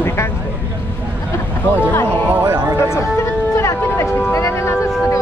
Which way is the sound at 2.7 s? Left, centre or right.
Left.